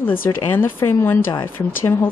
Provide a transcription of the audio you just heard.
Lizard and the Frame 1 die from Tim.